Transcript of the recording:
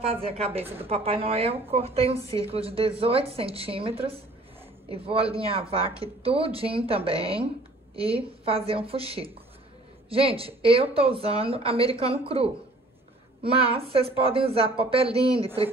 Fazer a cabeça do Papai Noel, cortei um círculo de 18 centímetros e vou alinhavar aqui tudinho também e fazer um fuxico. Gente, eu tô usando americano cru, mas vocês podem usar popeline,